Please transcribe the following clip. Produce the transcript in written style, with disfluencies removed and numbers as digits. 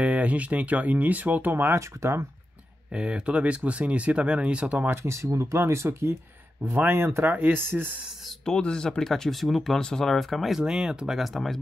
A gente tem aqui, ó, início automático, tá? Toda vez que você inicia, tá vendo? Início automático em segundo plano, isso aqui vai entrar todos esses aplicativos em segundo plano, seu celular vai ficar mais lento, vai gastar mais.